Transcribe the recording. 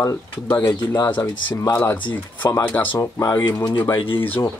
Tout bagay ki la, sa vle di se maladi, fanm ak gason k mare, moun yo bay gerizon.